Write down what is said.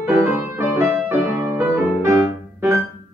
(no speech)